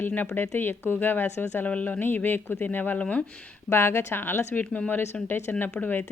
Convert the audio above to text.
వెళ్ళినప్పుడైతే ఎక్కువగా వేసవి సెలవుల్లోనే ఇవే ఎక్కువ తినేవాళ్ళము. బాగా చాలా స్వీట్ మెమోరీస్ ఉంటాయి చిన్నప్పుడు అయితే.